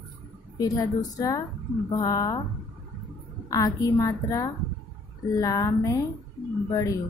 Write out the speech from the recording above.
फिर है दूसरा भा आ की मात्रा ला में बड़ी।